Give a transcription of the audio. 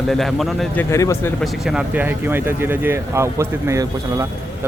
चाललेले आहे. म्हणून जे घरी बसलेले प्रशिक्षणार्थी आहे किंवा इतर जिल्हे जे उपस्थित नाही आहे उपोषणाला, तर.